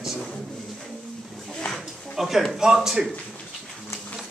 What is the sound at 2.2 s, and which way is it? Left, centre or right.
Speech, centre.